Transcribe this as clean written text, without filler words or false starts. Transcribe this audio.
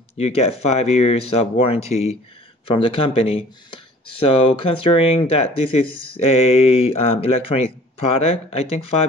You get 5 years of warranty from the company. So considering that this is a electronic product, I think 5